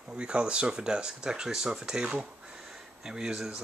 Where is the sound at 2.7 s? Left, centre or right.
Centre.